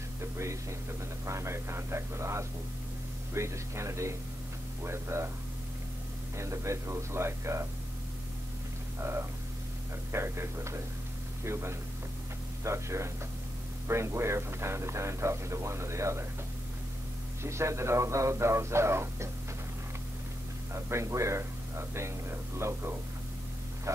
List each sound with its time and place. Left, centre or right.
0.2 s a sound: right
1.2 s speech: right
6.3 s speech: right
9.0 s speech: right
17.4 s speech: right
20.7 s speech: right